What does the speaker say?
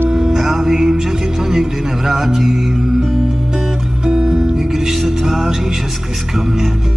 Já vím, že ti to nikdy nevrátím, i když se tváříš hezky skromně.